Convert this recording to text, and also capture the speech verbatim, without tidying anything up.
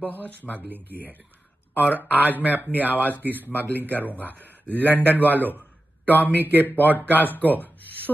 बहुत स्मगलिंग की है और आज मैं अपनी आवाज की स्मगलिंग करूंगा। लंदन वालों, टॉमी के पॉडकास्ट को।